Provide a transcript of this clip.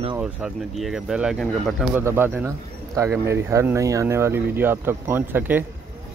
और साथ में दिए गए बेल आइकन के बटन को दबा देना ताकि मेरी हर नई आने वाली वीडियो आप तक पहुंच सके।